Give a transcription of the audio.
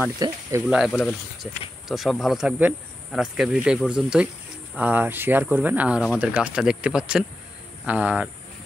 মাটিতে এগুলো অ্যাভেলেবেল হচ্ছে। তো সব ভালো থাকবেন। আর আজকের ভিডিওটা এই পর্যন্তই। আর শেয়ার করবেন। আর আমাদের গাছটা দেখতে পাচ্ছেন। আর।